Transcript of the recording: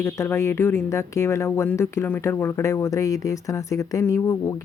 ಸಿಗುತ್ತಲ್ವ, ಯಡಿಯೂರಿಂದ ಕೇವಲ 1 ಕಿಲೋಮೀಟರ್ ಒಳಗಡೆ ಹೋದರೆ ಈ ದೇವಸ್ಥಾನ ಸಿಗುತ್ತೆ. ನೀವು ಹೋಗಿ.